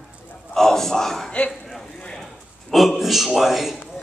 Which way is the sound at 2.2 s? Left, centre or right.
Centre.